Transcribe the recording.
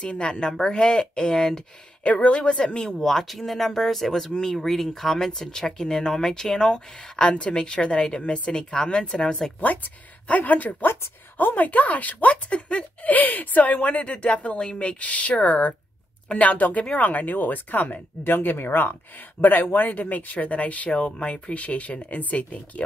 Seen that number hit, and it really wasn't me watching the numbers. It was me reading comments and checking in on my channel to make sure that I didn't miss any comments. And I was like, what? 500? What? Oh my gosh, what? So I wanted to definitely make sure. Now, don't get me wrong. I knew it was coming. Don't get me wrong. But I wanted to make sure that I show my appreciation and say thank you.